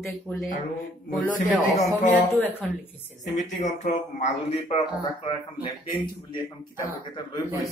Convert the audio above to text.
ক'লে আৰু অসমীয়াতো এখন লিখিছিলে। স্মৃতি গ্ৰন্থ মাজুলীৰ পৰা প্ৰকাশ কৰা এখন লেবিৰিন্থ বুলি এখন কিতাপ তেখেতে লৈ।